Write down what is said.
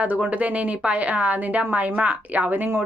അതുകൊണ്ട് തന്നെ ഇനിയിപ്പോൾ നിന്റെ അമ്മായിമ്മ അവനിങ്ങോട്ട്.